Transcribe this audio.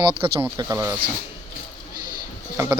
চমৎকার চমৎকার কালার আছে। কালারটা।